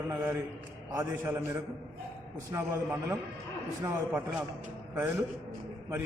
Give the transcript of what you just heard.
గారి ఆదేశాల మేరకు హుస్నాబాద్ మండలం, హుస్నాబాద్ పట్టణ ప్రజలు మరి.